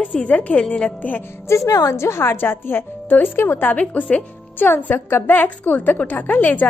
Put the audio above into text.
Scissor खेलने लगते हैं, जिसमें ओंजो हार जाती है। तो इसके मुताबिक उसे चॉनसक का बैग स्कूल तक उठाकर ले जाना।